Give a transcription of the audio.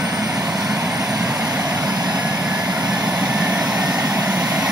(no speech)